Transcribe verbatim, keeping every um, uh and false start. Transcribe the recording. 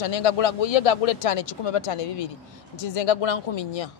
Nengagula ye gagula ettaano ekikumi, bataano ebibiri, nti nze ngagula nkumi nnya.